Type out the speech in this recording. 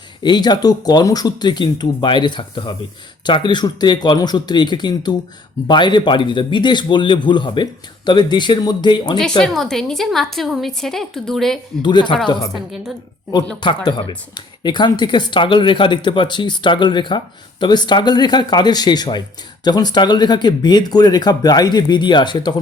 এই জাতক কর্মসূত্রে কিন্তু বাইরে থাকতে হবে, চাকরি সূত্রে, কর্মসূত্রে একে কিন্তু বাইরে পাড়ি দিতে হবে। বিদেশ বললে ভুল হবে, তবে দেশের মধ্যেই অনেকটা দেশের মধ্যে নিজের মাতৃভূমি ছেড়ে একটু দূরে দূরে থাকতে হবে, কিন্তু ও থাকতে হবে। এখান থেকে স্ট্রাগল রেখা দেখতে পাচ্ছি, স্ট্রাগল রেখা। তবে স্ট্রাগল রেখা কাদের শেষ হয়? যখন স্ট্রাগল রেখাকে ভেদ করে রেখা বাইরে বেরিয়ে আসে তখন।